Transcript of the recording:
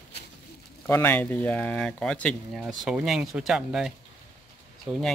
Con này thì có chỉnh số nhanh số chậm đây. Số nhanh.